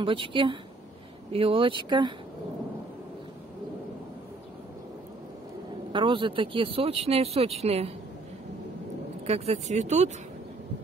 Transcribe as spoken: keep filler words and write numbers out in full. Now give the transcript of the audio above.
Бочки, елочка. Розы такие сочные-сочные. Как зацветут.